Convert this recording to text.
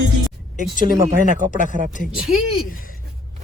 એકચ્યુઅલીમાં ભાઈના કપડાં ખરાબ થઈ ગયા.